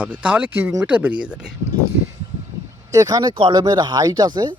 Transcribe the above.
হবে, তাহলে cubic metre বেরিয়ে যাবে। এখানে কলমের হাইট আছে।